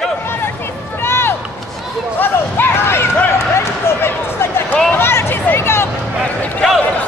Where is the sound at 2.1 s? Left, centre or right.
Left.